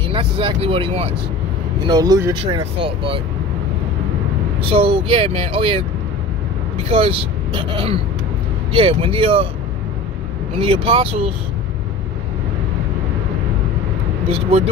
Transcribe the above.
And that's exactly what he wants. You know, lose your train of thought. But so yeah, man. Oh yeah, because yeah, when the apostles were